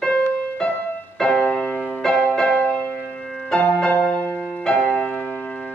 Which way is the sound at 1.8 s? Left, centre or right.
Centre.